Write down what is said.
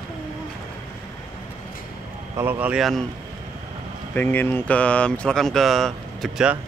Kalau kalian pengen ke, misalkan ke Jogja,